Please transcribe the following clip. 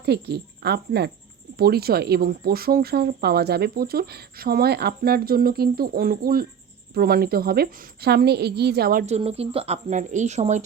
থেকে আপনার পরিচয় এবং প্রশংসা পাওয়া যাবে প্রচুর। সময় আপনার জন্য কিন্তু অনুকূল প্রমাণিত হবে। সামনে এগিয়ে যাওয়ার জন্য কিন্তু আপনার এই সময়টি।